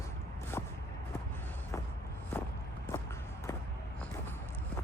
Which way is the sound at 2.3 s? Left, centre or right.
Centre.